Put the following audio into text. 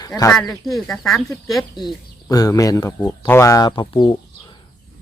แต่บ้านเลขที่ก็37อีก เออแม่นพ่อปู่เพราะว่าพ่อปู่